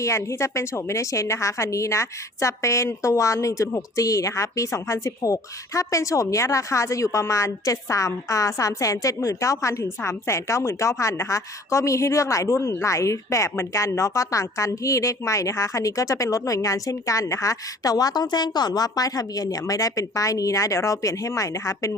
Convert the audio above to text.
ยนที่จะเป็นโฉมไม่ได้ change นะคะคันนี้นะจะเป็นตัว 1.6G นะคะ ปี 2016 ถ้าเป็นโฉมเนี้ยราคาจะอยู่ประมาณ 73 379,000 ถึง 399,000 นะคะ ก็มีให้เลือกหลายรุ่นหลายแบบเหมือนกันเนาะก็ต่างกันที่เลขไมล์นะคะคันนี้ก็จะเป็นรถหน่วยงานเช่นกันนะคะ แต่ว่าต้องแจ้งก่อนว่าป้ายทะเบียนเนี่ยไม่ได้เป็นป้ายนี้นะ เดี๋ยวเราเปลี่ยนให้ใหม่นะคะเป็น